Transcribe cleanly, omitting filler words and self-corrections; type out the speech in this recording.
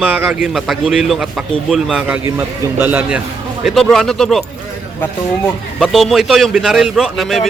Mga kagimat, tagulilong at pakubol mga kagimat yung dala niya. Ito bro, ano to bro? Bato mo. Bato mo ito yung binaril bro na may